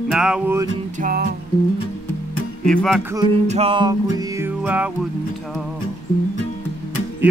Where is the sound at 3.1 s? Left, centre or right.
Centre.